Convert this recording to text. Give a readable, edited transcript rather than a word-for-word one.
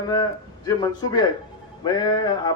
जे मनसुबे आहेत म्हणजे.